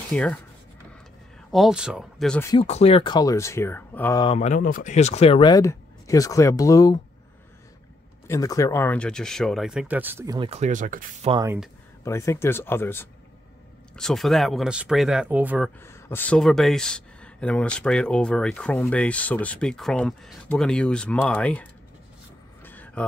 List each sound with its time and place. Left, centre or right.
0.1 s speech: centre
1.5 s speech: centre
2.5 s speech: left; by 4.2 s centre
4.2 s speech: left
8.3 s speech: centre; by 11.3 s right
11.3 s speech: centre
12.0 s speech: centre
15.8 s speech: centre
22.6 s vehicle: centre